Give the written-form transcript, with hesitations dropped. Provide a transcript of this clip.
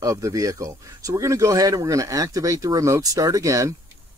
of the vehicle. So we're going to go ahead and we're going to activate the remote start again.